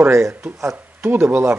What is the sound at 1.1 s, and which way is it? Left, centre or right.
Speech, right.